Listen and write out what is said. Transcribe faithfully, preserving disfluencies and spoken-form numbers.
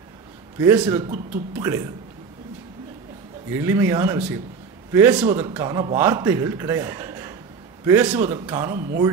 பேசுறதுக்கு துப்பு கிடையாது. எளிமையான விஷயம். பேசுவதற்கான வார்த்தைகள் கிடையாது, பேசுவதற்கான மொழி.